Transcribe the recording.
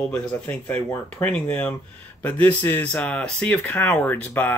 Because I think they weren't printing them. But this is Sea of Cowards by